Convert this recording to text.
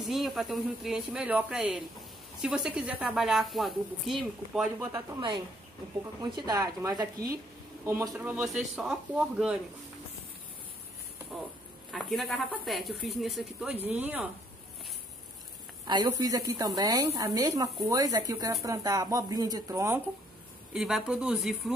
Para ter uns nutrientes melhor para ele. Se você quiser trabalhar com adubo químico, pode botar também, em pouca quantidade. Mas aqui vou mostrar para vocês só com orgânico. Ó, aqui na garrafa PET, eu fiz nisso aqui todinho, ó. Aí eu fiz aqui também a mesma coisa. Aqui eu quero plantar abobrinha de tronco. Ele vai produzir fruto.